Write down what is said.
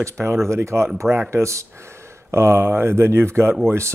6-pounder that he caught in practice. And then you've got Roy